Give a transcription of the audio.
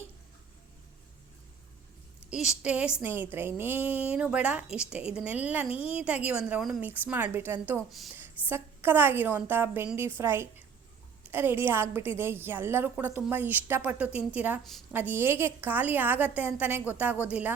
ಇಷ್ಟೇ ಸ್ನೇಹಿತರೆ, ಇನ್ನೇನು ಬೇಡ, ಇಷ್ಟೇ. ಇದನ್ನೆಲ್ಲ ನೀಟಾಗಿ ಒಂದು ರೌಂಡ್ ಮಿಕ್ಸ್ ಮಾಡಿಬಿಟ್ರಂತೂ ಸಕ್ಕತ್ತಾಗಿರುವಂಥ ಬೆಂಡಿ ಫ್ರೈ ರೆಡಿ ಆಗಿಬಿಟ್ಟಿದೆ. ಎಲ್ಲರೂ ಕೂಡ ತುಂಬ ಇಷ್ಟಪಟ್ಟು ತಿಂತೀರ. ಅದು ಹೇಗೆ ಖಾಲಿ ಆಗತ್ತೆ ಅಂತಲೇ ಗೊತ್ತಾಗೋದಿಲ್ಲ.